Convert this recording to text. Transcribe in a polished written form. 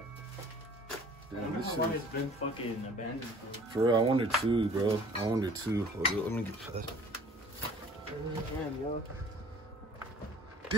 Damn, this shit has been fucking abandoned for. For real, I wonder too, bro. I wonder too. Hold up, let me get fast. Damn, yo.